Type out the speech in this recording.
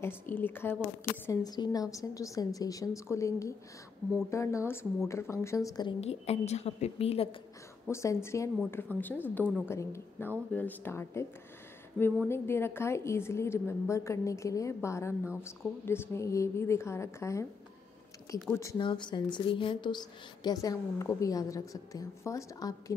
SE लिखा है वो आपकी सेंसरी नर्व्स हैं जो सेंसेशंस को लेंगी, motor nerves motor functions करेंगी, एंड जहाँ पे B लिखा वो sensory and motor functions दोनों करेंगी। Now we will start it. Mnemonic दे रखा है ईजिली रिमेंबर करने के लिए 12 नर्व्स को, जिसमें ये भी दिखा रखा है कि कुछ नर्व सेंसरी हैं तो कैसे हम उनको भी याद रख सकते हैं। फर्स्ट आपकी